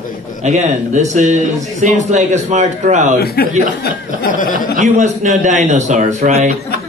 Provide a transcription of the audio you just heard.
Again, this seems like a smart crowd. You must know dinosaurs, right?